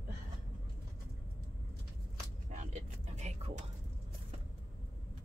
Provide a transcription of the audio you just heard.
Found it. Okay, cool.